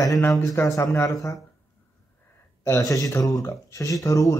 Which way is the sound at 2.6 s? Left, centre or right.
Left.